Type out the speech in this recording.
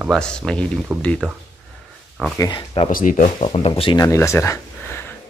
Bas, may hidden cube dito. Okay, tapos dito, papuntang kusina nila, sir.